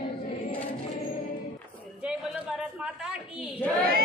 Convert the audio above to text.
జై బోలో భారత్ మాతా కీ.